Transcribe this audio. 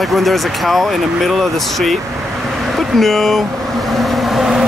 Like when there's a cow in the middle of the street, but no.